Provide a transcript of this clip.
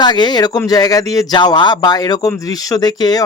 আগে এরকম জায়গা দিয়ে যাওয়া বা এরকম দৃশ্য দেখে।